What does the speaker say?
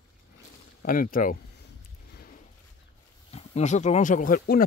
Han entrado. Nosotros vamos a coger una.